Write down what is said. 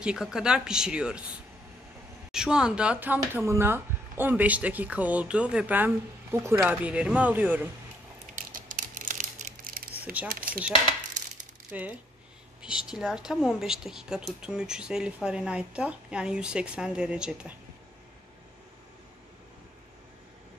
Dakika kadar pişiriyoruz. Şu anda tam tamına 15 dakika oldu ve ben bu kurabiyelerimi alıyorum. Sıcak sıcak ve piştiler. Tam 15 dakika tuttum 350 Fahrenheit'ta, yani 180 derecede.